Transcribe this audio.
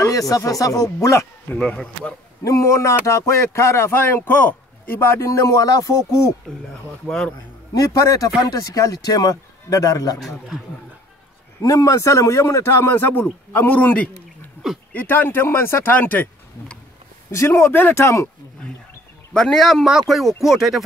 Ali ye safo safo bula. Allahu akbar. Niŋ moo naata a ko i ye kaari, a fo a ye ko i baadiŋ ne mu, ali a fo kuu. Allahu akbar. Niŋ i pareeta fanta si ke ali teema dadaari la. Niŋ mansa le mu, i ye muŋ ne taa mansa bulu, a murundi. I taa nte, mansa taa nte. Misilimoo bee le taa mu. Bari niŋ i ye a maakoyi wo kuwo to, ite.